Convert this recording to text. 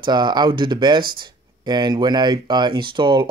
I'll do the best, and when I install